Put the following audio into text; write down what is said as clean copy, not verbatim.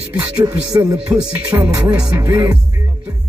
Be stripping, selling pussy, trying to run some bands.